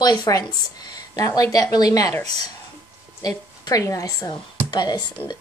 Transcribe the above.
Boyfriends. Not like that really matters. It's pretty nice though, but it's.